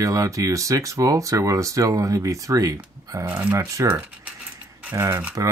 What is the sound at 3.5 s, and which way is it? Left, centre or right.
Speech, right.